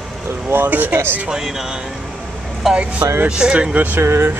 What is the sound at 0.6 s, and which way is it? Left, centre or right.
Speech, right.